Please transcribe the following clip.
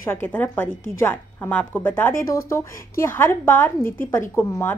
की तरह परी की जान। हम आपको बता दें दोस्तों कि हर बार नीति परी को मार।